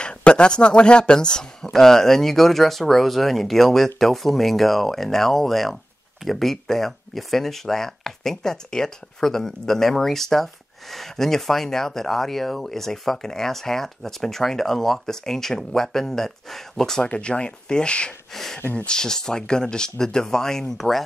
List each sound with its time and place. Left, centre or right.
0.0 s speech: left
17.0 s speech: left
18.3 s speech: centre
18.6 s speech: left
18.9 s speech: centre